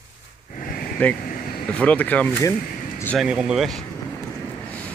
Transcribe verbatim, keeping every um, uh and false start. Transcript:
Ik denk, voordat ik eraan begin, we zijn hier onderweg.